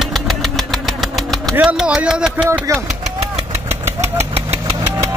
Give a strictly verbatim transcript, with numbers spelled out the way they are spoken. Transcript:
ये लो भैया देखो उठ गया।